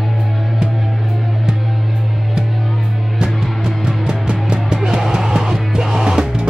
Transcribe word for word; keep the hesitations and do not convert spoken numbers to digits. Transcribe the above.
(no speech)